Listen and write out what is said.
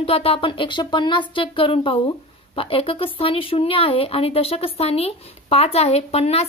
आता आपण 150 चेक करून पाहू. एकक स्थानी 0 आहे आणि दशक स्थानी 5 आहे. 50.